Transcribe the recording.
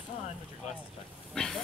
Put your glasses back.